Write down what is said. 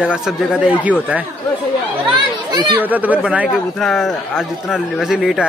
सब जगह तो एक ही होता है, एक ही होता है तो फिर बनाए के उतना आज उतना वैसे लेट आया।